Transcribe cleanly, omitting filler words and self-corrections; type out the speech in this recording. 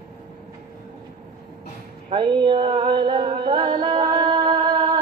حي على الفلاح.